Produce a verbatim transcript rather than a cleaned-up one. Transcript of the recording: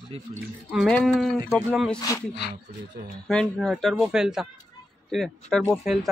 Main problem इसकी थी, main turbo fail था, ठीक है, टर्बो फेल था।